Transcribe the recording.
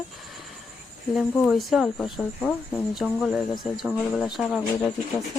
লেম্বু হয়েছে অল্প স্বল্প, জঙ্গল হয়ে গেছে, জঙ্গলগুলো সাফা করে দিতেছে।